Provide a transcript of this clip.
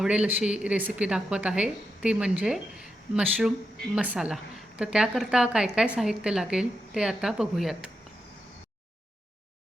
आवडेल अशी रेसिपी दाखवत आहे, ती म्हणजे मशरूम मसाला. तर त्याकरता काय काय साहित्य लागेल ते आता बघूयात.